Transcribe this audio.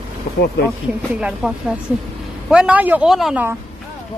တပီၢ် 30, ခံကလးတပီၢ် 30, ဝဲနီၤ ယအိၣ်လီၤနီၤ.